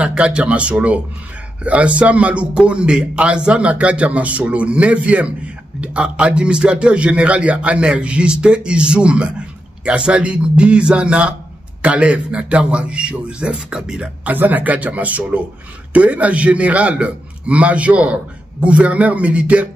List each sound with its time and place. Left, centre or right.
0.0 s a man's voice: right
14.2 s a man's voice: right